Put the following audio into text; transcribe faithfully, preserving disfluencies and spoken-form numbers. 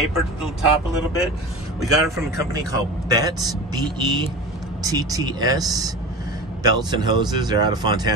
Tapered to the top a little bit. We got it from a company called Betts, B E T T S, Belts and Hoses. They're out of Fontana.